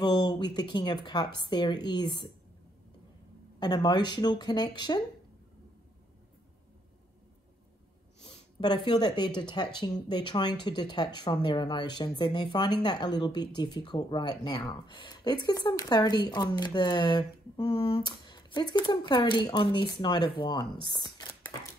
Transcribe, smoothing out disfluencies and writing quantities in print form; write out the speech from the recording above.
With the King of Cups, there is an emotional connection. But I feel that they're detaching, they're trying to detach from their emotions, and they're finding that a little bit difficult right now. Let's get some clarity on this Knight of Wands.